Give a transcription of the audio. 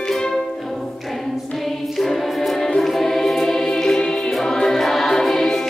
Though friends may turn away, your love is